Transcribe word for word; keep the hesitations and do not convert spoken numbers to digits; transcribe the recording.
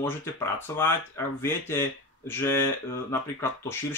Môžete pracovať a viete, že napríklad to širšie